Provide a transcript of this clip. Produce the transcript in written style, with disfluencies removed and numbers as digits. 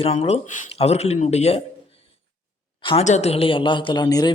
செய்கிறாங்களோ அவர்களினுடைய ஹாஜாத்துகளை அல்லாஹ் தஆலா.